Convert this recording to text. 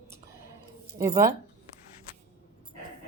এবার।